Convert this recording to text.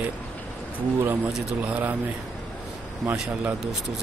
पूरा मस्जिदुल हराम है माशाअल्लाह दोस्तों।